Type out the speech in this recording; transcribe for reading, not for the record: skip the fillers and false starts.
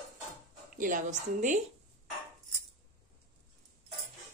ఇలాగొస్తుంది.